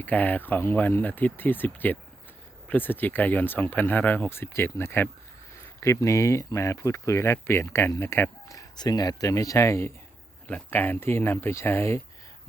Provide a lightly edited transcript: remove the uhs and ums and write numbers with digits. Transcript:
กาของวันอาทิตย์ที่ 17 พฤศจิกายน 2567 นะครับ คลิปนี้มาพูดคุยแลกเปลี่ยนกันนะครับ ซึ่งอาจจะไม่ใช่ หลักการที่นำไปใช้